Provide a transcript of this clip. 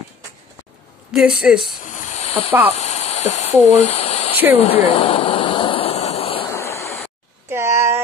This is about the four children.